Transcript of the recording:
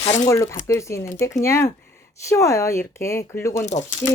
다른 걸로 바꿀 수 있는데 그냥 쉬워요. 이렇게 글루건도 없이.